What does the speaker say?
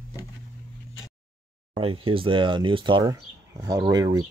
All right, here's the new starter. I have already